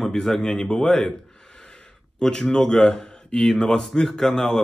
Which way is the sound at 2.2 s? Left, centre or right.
Left.